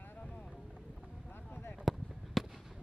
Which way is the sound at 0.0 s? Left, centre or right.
Centre.